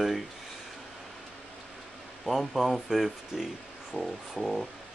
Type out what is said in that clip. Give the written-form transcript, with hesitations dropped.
Like £1.50 for 4.